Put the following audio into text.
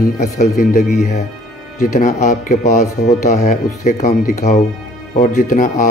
ही असल ज़िंदगी है। जितना आपके पास होता है उससे कम दिखाओ और जितना।